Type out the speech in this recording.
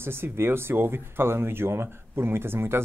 Você se vê ou se ouve falando o idioma por muitas e muitas